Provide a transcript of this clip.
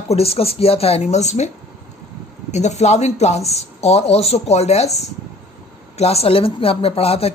आपको डिस्कस किया था एनिमल्स में, in the flowering plants और also called as, class 11th में आपने पढ़ा था।